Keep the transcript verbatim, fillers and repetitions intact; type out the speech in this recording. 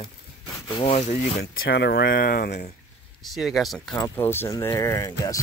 The ones that you can turn around and you see they got some compost in there and got some.